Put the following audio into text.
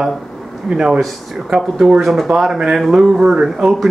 You know, it's a couple doors on the bottom and then louvered and open